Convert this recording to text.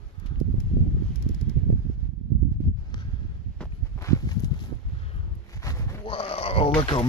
Wow, look how